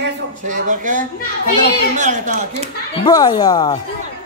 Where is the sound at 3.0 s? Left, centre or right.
Centre.